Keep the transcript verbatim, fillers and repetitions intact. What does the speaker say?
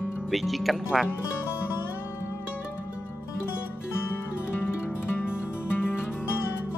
Vị trí cánh hoa.